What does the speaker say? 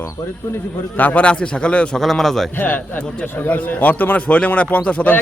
তারপরে আজকে সকালে সকালে মারা যায়। বর্তমানে শরীরে মনে হয় 50%